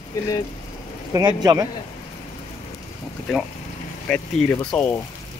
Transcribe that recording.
Kena Setengah jam eh. Kita tengok patty dia besar.